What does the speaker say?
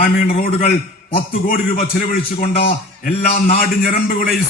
ഗ്രാമീണ റോഡുകൾ 10 കോടി രൂപ ചെലവഴിച്ചുകൊണ്ട് എല്ലാ നാടിഞ്ഞരമ്പുകളെയും.